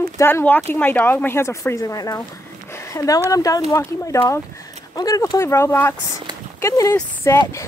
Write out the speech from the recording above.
I'm done walking my dog. My hands are freezing right now. And then when I'm done walking my dog, I'm gonna go play Roblox, get the new set.